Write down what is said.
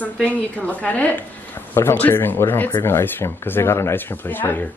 Something, you can look at it. What if I'm craving ice cream? Because they got an ice cream place right here.